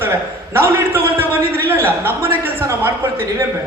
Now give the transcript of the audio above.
ನಾವು ಲೀಡ್ ತಗೊಳ್ತೇವೆ ಬಂದಿದ್ರಿಲ್ಲ, ಇಲ್ಲ, ನಮ್ಮನೆ ಕೆಲಸ ನಾವು ಮಾಡ್ಕೊಳ್ತೀವಿ, ನೀವೇನ್ ಬೇಡ.